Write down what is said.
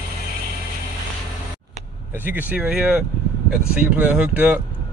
As you can see right here, got the CD player hooked up.